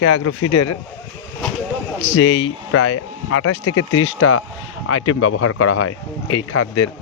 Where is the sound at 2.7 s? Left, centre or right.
Left.